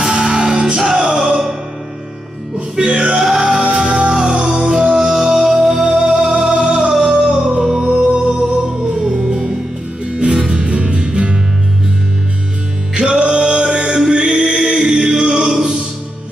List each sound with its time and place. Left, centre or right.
0.0 s music: right
0.9 s music: centre
3.1 s music: centre
3.7 s music: right
6.9 s music: centre
7.8 s music: right
9.0 s music: right
10.5 s music: right
12.9 s music: right
14.7 s music: right